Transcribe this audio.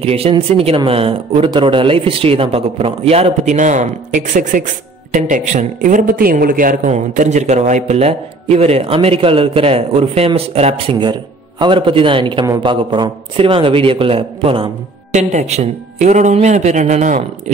Creations. இன்னைக்கு நம்ம ஒருத்தரோட லைஃப் ஹிஸ்டரி தான் பார்க்க போகிறோம். யாரை பற்றினா XXXTentacion. இவரை பற்றி உங்களுக்கு யாருக்கும் தெரிஞ்சிருக்கிற வாய்ப்பு இல்லை. இவர் அமெரிக்காவில் இருக்கிற ஒரு famous rape singer. அவரை பற்றி தான் இன்னைக்கு நம்ம பார்க்க போகிறோம். சரி வாங்க வீடியோக்குள்ளே போகலாம். டென்டாக்ஷன் இவரோட உண்மையான பேர் என்னன்னா